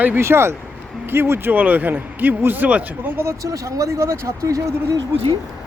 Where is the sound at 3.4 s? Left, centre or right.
Right.